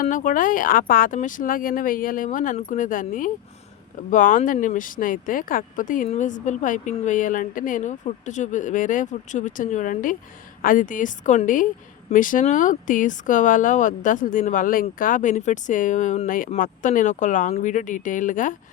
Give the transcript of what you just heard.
అన్నా కూడా ఆ పాత మిషన్ లాగైనా వెయ్యాలేమో అని అనుకునేదాన్ని. బాగుందండి మిషన్ అయితే. కాకపోతే ఇన్విజిబుల్ పైపింగ్ వేయాలంటే నేను వేరే ఫుట్ చూపించాను చూడండి, అది తీసుకోండి. మిషన్ తీసుకోవాలా వద్దా, అసలు దీనివల్ల ఇంకా బెనిఫిట్స్ ఏమేమి ఉన్నాయి మొత్తం నేను ఒక లాంగ్ వీడియో డీటెయిల్గా.